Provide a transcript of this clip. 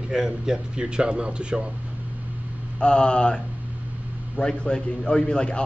And get ViewChild now to show up? Right click and, oh, you mean like